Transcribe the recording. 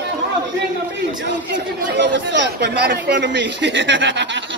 What's up, but not in front of me.